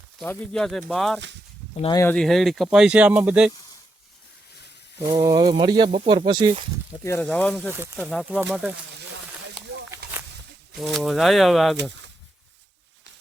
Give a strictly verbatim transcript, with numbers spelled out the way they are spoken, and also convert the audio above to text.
વાગી ગયા છે બાર અને અહીંયા હજી હેરડી કપાઈ છે આમાં બધે. તો હવે મળીએ બપોર પછી. અત્યારે જવાનું છે ટ્રેક્ટર નાખવા માટે, તો જઈએ હવે આગળ.